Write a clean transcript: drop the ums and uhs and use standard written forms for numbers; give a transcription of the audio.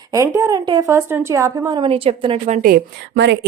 ఎన్టీఆర్ అంటే ఫస్ట్ నుంచి అభిమానం అని చెప్తున్నటువంటి మరి.